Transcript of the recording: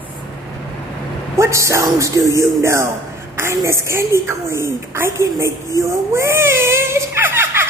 What songs do you know? I'm Miss Candy Queen. I can make you a wish.